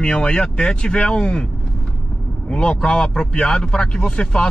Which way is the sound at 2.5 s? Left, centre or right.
Left.